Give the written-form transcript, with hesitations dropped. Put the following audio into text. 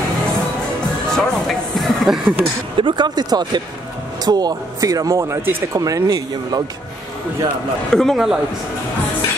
Sa du någonting? Det brukar alltid ta typ 2, 4 månader tills det kommer en ny gymvlogg. Oh, jävlar. Hur många likes?